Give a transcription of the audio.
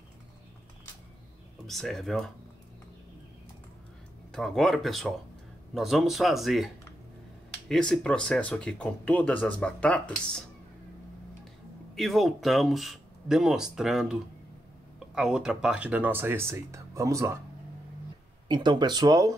Observe, ó. Então agora, pessoal, nós vamos fazer esse processo aqui com todas as batatas e voltamos demonstrando a outra parte da nossa receita. Vamos lá. Então, pessoal,